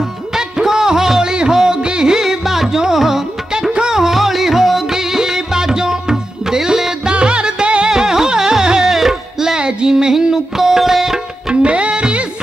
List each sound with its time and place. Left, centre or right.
0.4 s music: right
2.2 s music: centre
7.1 s music: right
7.9 s music: right
9.6 s music: right; by 11.1 s centre
11.6 s music: right